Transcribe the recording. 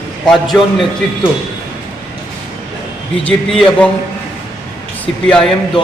পাঁচজন নেতৃত্ব বিজেপি এবং সিপিআইএম দল।